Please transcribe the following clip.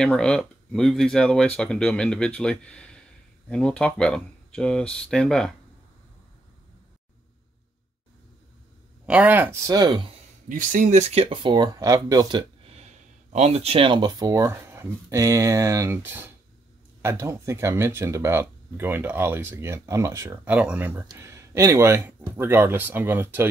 Camera up, move these out of the way so I can do them individually, and we'll talk about them. Just stand by. All right, so you've seen this kit before. I've built it on the channel before, and I don't think I mentioned about going to Ollie's again. I'm not sure. I don't remember. Anyway, regardless, I'm going to tell